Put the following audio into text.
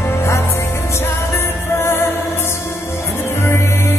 I think of childhood friends and the dreams.